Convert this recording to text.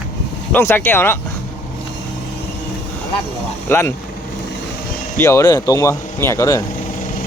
ลงสาแก้วเนาะ ลั่นเหรอวะ ลั่น เลี้ยวเด้อตรงบ่แงกก็เด้อ